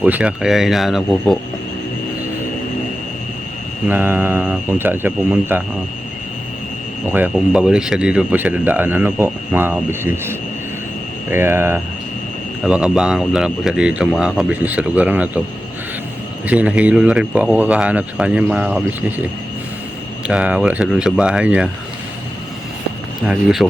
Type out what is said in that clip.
Po siya, kaya hinahanap ko po na kung saan siya pumunta. O kaya kung babalik siya dito po siya dadaan, ano po mga kabisnes. Kaya abang-abangan ko na lang po siya dito mga kabisnes sa lugar na to. Kasi nahilo na rin po ako kakahanap sa kanya mga kabisnes eh. Kaya wala siya doon sa bahay niya. Gusto.